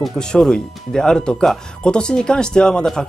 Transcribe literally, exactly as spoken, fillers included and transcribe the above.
告書類であるとか、今年に関してはまだ確